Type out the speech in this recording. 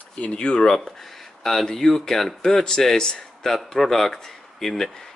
in Europe, and you can purchase that product in